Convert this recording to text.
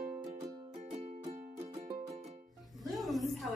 Loons, however,